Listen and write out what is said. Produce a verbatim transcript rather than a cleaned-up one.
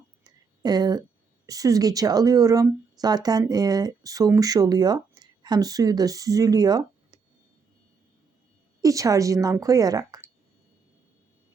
E, süzgece alıyorum. Zaten e, soğumuş oluyor. Hem suyu da süzülüyor. İç harcından koyarak.